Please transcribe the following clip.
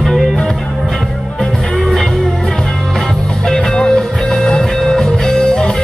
(no speech)